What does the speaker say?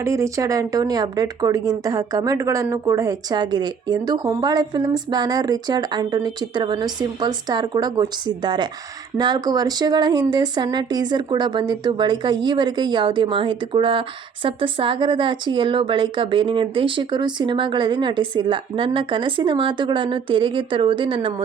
Richard Antony update ಕೊಡಿ, ಇಂತಹ ಕಮೆಂಟ್ಗಳನ್ನು ಕೂಡ ಹೆಚ್ಚಾಗಿದೆ ಎಂದು ಹೊಂಬಾಳೆ ಫಿಲ್ಮ್ಸ್ ಬ್ಯಾನರ್ ರಿಚರ್ಡ್ ಆಂಟೋನಿ ಚಿತ್ರವನ್ನು ಸಿಂಪಲ್ ಸ್ಟಾರ್ ಕೂಡ ಘೋಷಿಸಿದ್ದಾರೆ. 4 ವರ್ಷಗಳ ಹಿಂದೆ ಸಣ್ಣ ಟೀಸರ್ ಕೂಡ ಬಂದಿತ್ತು. ಬಳಿಕ ಈವರೆಗೆ ಯಾವುದೇ ಮಾಹಿತಿ ಕೂಡ. ಸಪ್ತಸಾಗರದಾಚೆ ಎಲ್ಲೋ ಬಳಿಕ ಬೇರೆ ನಿರ್ದೇಶಕರು ಸಿನಿಮಾಗಳಲ್ಲಿ ನಟಿಸಿಲ್ಲ. ನನ್ನ ಕನಸಿನ ಮಾತುಗಳನ್ನು ತೆರೆಗೆ ತರುವುದೇ ನನ್ನ.